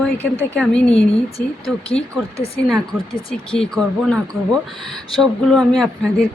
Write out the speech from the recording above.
এখান থেকে আমি নিয়ে নিয়েছি। তো কি করতেছি না করতেছি, কি করব না করব সবগুলো আমি আপনাদের।